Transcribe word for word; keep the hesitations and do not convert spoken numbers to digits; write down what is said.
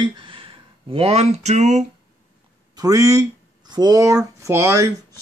One, two, three, four, five.